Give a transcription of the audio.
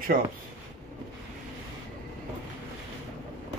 Chops.